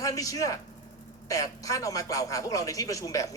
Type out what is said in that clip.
ท่านไม่เชื่อ แต่ท่านเอามากล่าวหาพวกเราในที่ประชุมแบบ